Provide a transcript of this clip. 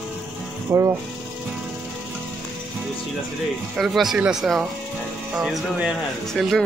বঢ়িয়া। চিল আছে দেই। এইটো পূৰা চিল আছে, অঁ। চিলটো মেইন হয়। চিলটো।